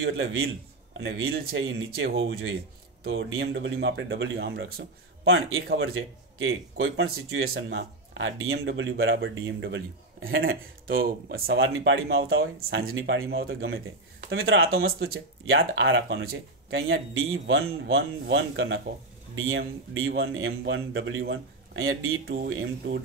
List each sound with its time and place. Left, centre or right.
0.0 s a man's voice: right
5.2 s speech: right
7.4 s a man's voice: right
10.9 s speech: right
15.4 s a man's voice: right
19.9 s a man's voice: right